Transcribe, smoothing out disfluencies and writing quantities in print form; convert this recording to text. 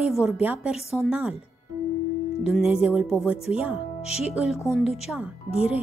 Îi vorbea personal. Dumnezeu îl povățuia și îl conducea direct.